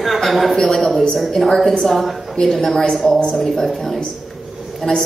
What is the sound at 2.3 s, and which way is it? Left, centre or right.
A woman's voice, centre.